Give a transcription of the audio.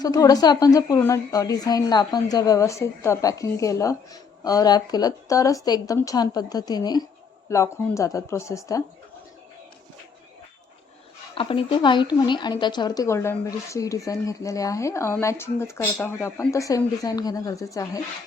So थोडंसं आपण जर पूर्ण डिझाईनला आपण जर व्यवस्थित पॅकिंग केलं, रॅप केलं, तरच ते एकदम छान पद्धतीने लॉक होऊन जातात प्रोसेस त्या. आपण इथे व्हाईट मणी आणि त्याच्यावरती गोल्डन बीड्सची ही डिझाईन घेतलेली आहे. मॅचिंगच करत आहोत आपण, तर सेम डिझाईन घेणं गरजेचं आहे.